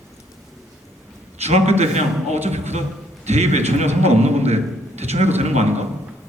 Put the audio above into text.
중학교 때 그냥 어차피 대입에 전혀 상관없는 건데 대충 해도 되는 거 아닌가?